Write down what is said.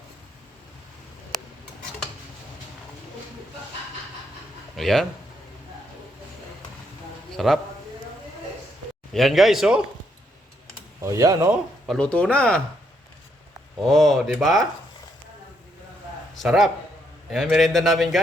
Ayan. Sarap. Yan guys, oh. Oh, yan, oh. Paluto na. Oh, di ba? Sarap. Yan, merienda namin, guys.